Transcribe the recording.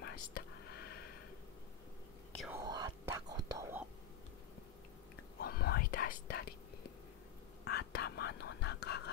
ました。今日あったことを思い出したり、頭の中が。